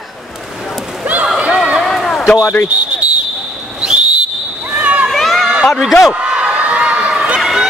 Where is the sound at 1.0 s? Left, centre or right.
Right.